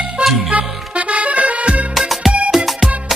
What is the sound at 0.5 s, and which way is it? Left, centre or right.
Music, right.